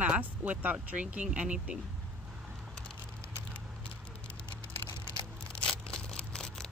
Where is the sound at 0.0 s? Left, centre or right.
Right.